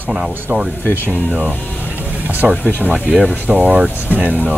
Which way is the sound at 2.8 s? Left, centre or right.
Right.